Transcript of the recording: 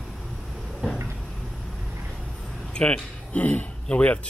Okay, and we have